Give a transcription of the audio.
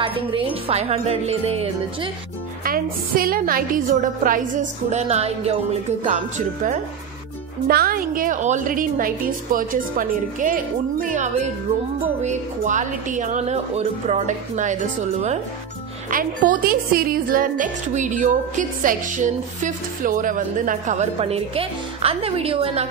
Starting range 500லேருந்தே இருந்துச்சு. And சில நைட்டிஸோட prices கூட நான் இங்கே உங்களுக்கு காமிச்சிருப்பேன். நான் இங்கே already nighties purchase பண்ணியிருக்கேன். உண்மையாகவே ரொம்பவே குவாலிட்டியான ஒரு ப்ராடக்ட் நான் இதை சொல்லுவேன். அண்ட் போத்தீஸ் சீரீஸில் next video kids section 5th ஃப்ளோரை வந்து நான் கவர் பண்ணியிருக்கேன். அந்த வீடியோவை நான்